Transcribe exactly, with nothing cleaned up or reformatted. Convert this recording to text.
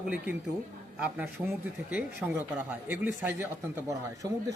এগুলি কিন্তু আপনার সমুদ্র থেকে সংগ্রহ করা হয়। এগুলি সাইজে অত্যন্ত বড় হয়। সমুদ্র।